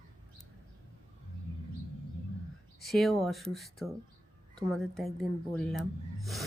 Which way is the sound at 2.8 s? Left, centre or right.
Centre.